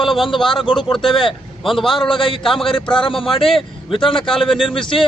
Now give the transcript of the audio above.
ಒಂದು ವಾರ ಗಡುವು ಕೊಡ್ತೇವೆ. ಒಂದು ವಾರೊಳಗಾಗಿ ಕಾಮಗಾರಿ ಪ್ರಾರಂಭ ಮಾಡಿ ವಿತರಣಾ ಕಾಲುವೆ ನಿರ್ಮಿಸಿ.